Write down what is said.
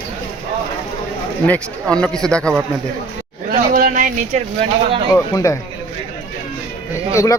Next অন্য কিছু দেখাবো আপনাদের। ঘুরানিগুলো নাই, নিচের ঘুরানিগুলো। ও, কোনটা? এগুলো?